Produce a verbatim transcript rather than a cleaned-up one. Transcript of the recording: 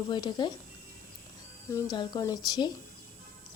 এটাকে আমি জাল করে নিচ্ছি।